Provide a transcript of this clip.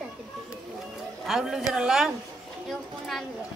और लोग जरा लाल। एगो कोना।